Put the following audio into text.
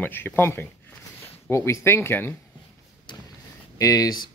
Much you're pumping. What we're thinking is